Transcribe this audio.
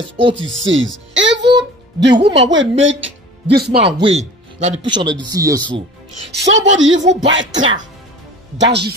Otti says. Even the woman wey make this man win, na the picture that you see here so. Somebody even buy car dash this.